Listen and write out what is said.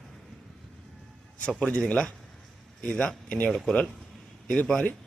So புரிஞ்சுதுங்களா? இதுதான் என்னையோட குரல். இது மாதிரி.